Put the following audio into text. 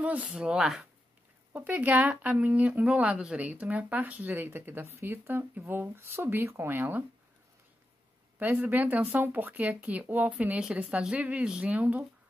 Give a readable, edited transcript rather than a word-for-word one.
Vamos lá. Vou pegar o meu lado direito, minha parte direita aqui da fita, e vou subir com ela. Preste bem atenção, porque aqui o alfinete ele está dividindo.